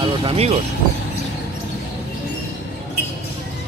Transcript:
A los amigos.